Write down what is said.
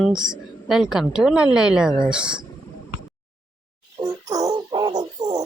Welcome to Nellai lovers.